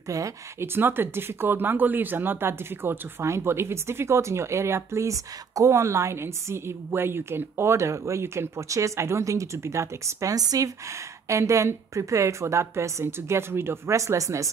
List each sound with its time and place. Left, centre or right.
0.1 s speech: right
0.6 s speech: right